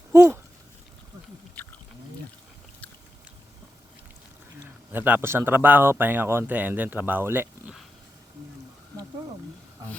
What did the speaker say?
Whew! Natapos ng trabaho, pahinga konti, and then trabaho uli. Matulog. Ang